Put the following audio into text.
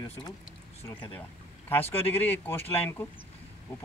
ପରିବେଶକୁ ସୁରକ୍ଷା ଦେବା, ଖାସ କରିକିରି ଏ କୋଷ୍ଟ ଲାଇନ୍କୁ।